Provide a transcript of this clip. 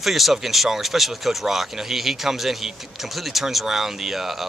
Feel yourself getting stronger, especially with Coach Rock. You know, he comes in, he completely turns around the